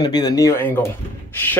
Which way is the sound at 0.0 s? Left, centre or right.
Centre.